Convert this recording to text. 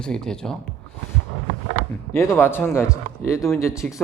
해석이 되죠. 얘도 마찬가지. 얘도 이제 직선.